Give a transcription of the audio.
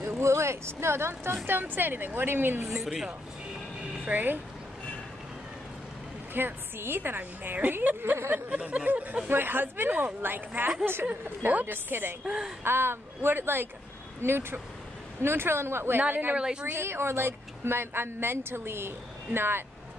Wait, wait, no, don't say anything. What do you mean neutral? Free. Free? You can't see that I'm married? My husband won't like that. No, I'm just kidding. What, like, neutral? Neutral in what way? Like, Not in a I'm relationship? free or like I'm mentally not.